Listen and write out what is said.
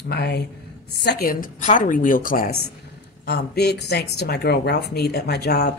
My second pottery wheel class. Big thanks to my girl Ralph Mead at my job.